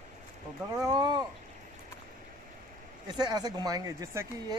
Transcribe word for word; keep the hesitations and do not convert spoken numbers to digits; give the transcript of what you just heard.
तो दगड़ियों इसे ऐसे घुमाएंगे जिससे कि ये।